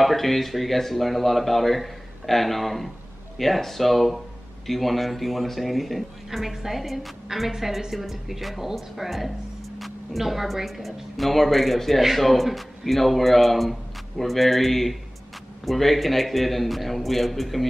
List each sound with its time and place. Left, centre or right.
0.0 s speech: centre